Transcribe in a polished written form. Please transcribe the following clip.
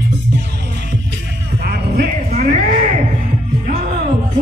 Pare, pare! Yo!